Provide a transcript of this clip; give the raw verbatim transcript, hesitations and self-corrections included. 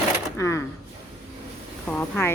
อ่า ขออภัย